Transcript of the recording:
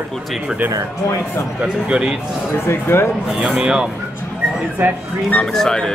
Poutine for dinner. Got some good eats. Is it good? Yummy yum. Is that creamy? I'm excited.